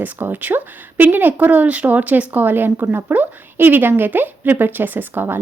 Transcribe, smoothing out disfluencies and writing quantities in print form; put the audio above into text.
చేసుకోవచ్చు. పిండిని ఎక్కువ రోజులు స్టోర్ చేసుకోవాలి అనుకున్నప్పుడు ఈ విధంగా అయితే ప్రిపేర్ చేసేసుకోవాలి.